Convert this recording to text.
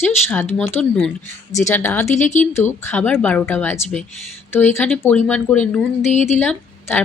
স্বাদ মতো নুন, যেটা না দিলে কিন্তু খাবার 12টা বাজবে। তো এখানে পরিমাণ করে নুন দিয়ে দিলাম।